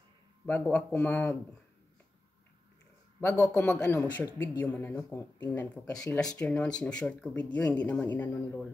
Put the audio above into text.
Bago ako mag short video man ano, kung tingnan ko kasi last year naman sino short ko video, hindi naman inano ni Lola.